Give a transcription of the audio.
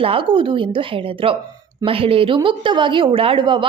ಲಾಗುವುದು ಎಂದು ಹೇಳಿದರು. ಮಹಿಳೆಯರು ಮುಕ್ತವಾಗಿ ಓಡಾಡುವ.